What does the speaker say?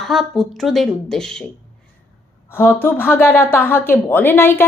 পুত্রদের উদ্দেশ্যে। হতভাগারা তাহাকে বলে নাই কেন?